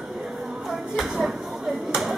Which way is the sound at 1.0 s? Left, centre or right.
Centre.